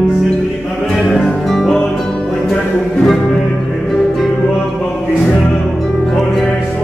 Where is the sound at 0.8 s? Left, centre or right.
Centre.